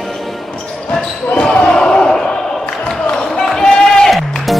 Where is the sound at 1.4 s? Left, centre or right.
Left.